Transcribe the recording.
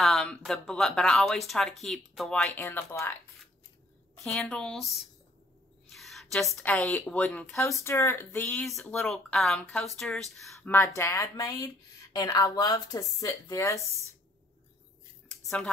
But I always try to keep the white and the black candles. Just a wooden coaster. These little coasters my dad made, and I love to sit this sometimes.